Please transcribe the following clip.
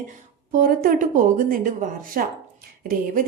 പുറത്തോട്ട് പോകുന്നുണ്ട് വർഷ. രേവതി.